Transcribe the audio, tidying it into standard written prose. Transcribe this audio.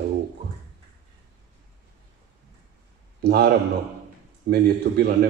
Luku. Naravno, meni je to bila.